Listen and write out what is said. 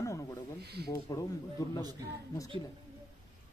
होना बड़ो गलत, वो बड़ो दुर्लभ, मुश्किल है।